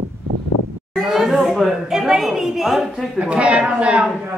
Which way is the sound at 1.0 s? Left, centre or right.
Centre.